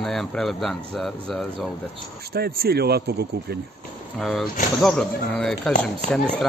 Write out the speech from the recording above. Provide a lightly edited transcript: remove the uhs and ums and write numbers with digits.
Na jedan prelep dan za ovu decu. Šta je cilj ovakvog okupljanja? Pa dobro, kažem, s jedne strane